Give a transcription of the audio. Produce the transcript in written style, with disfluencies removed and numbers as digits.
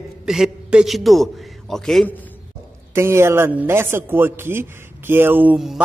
repetidor, ok? Tem ela nessa cor aqui, que é o